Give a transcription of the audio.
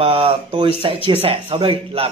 Tôi sẽ chia sẻ sau đây là.